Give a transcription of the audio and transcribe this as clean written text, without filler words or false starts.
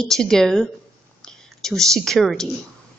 To go to security.